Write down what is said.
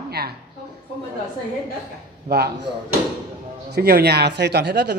Nhà. Không bao giờ xây hết đất cả. Vâng. Chứ nhiều nhà xây toàn hết đất.